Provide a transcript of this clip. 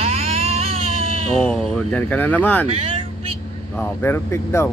Oh, dyan ka na naman. Perfect. Oh, perfect daw.